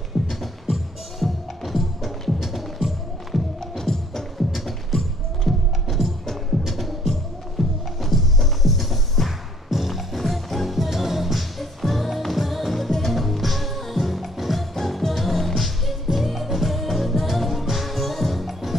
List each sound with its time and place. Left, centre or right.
0.2 s music: centre
2.4 s music: centre
3.7 s music: centre
4.6 s music: centre
5.5 s music: centre
5.9 s music: centre
9.7 s music: centre
14.8 s music: centre